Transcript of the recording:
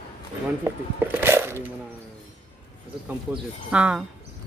150. ఇది మన కంపోజ్ చేసుకో.